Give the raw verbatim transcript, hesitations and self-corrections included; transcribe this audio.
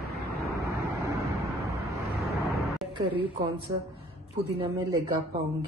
कर रही हूँ कौन सा पुदीना मैं लगा पाऊंगी।